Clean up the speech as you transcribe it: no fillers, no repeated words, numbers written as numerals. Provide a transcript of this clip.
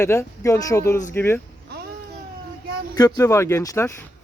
De görmüş olduğunuz gibi köprü var gençler.